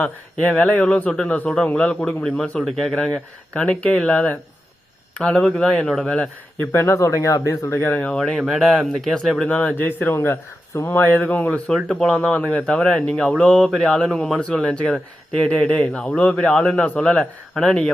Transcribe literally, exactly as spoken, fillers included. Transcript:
என் விலை எவ்வளோன்னு சொல்லிட்டு நான் சொல்கிறேன், உங்களால் கொடுக்க முடியுமான்னு சொல்லிட்டு கேட்குறாங்க. கணக்கே இல்லாத அளவுக்கு தான் என்னோட வேலை. இப்போ என்ன சொல்கிறீங்க அப்படின்னு சொல்லிட்டு கேட்குறாங்க. உடனே மேடம் இந்த கேஸில் எப்படி தான் நான் ஜெயிச்சிருவாங்க, சும்மா எதுக்கும் உங்களுக்கு சொல்லிட்டு போகலாம் தான் வந்தீங்களே தவிர நீங்கள் அவ்வளோ பெரிய ஆளுன்னு உங்கள் மனசுக்குள்ள நினச்சிக்காத. டே டே டே நான் அவ்வளோ பெரிய ஆளுன்னு நான் சொல்லலை, ஆனால் நீ.